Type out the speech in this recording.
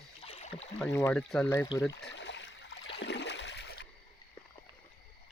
पाणी वाढत चाललं आहे परत.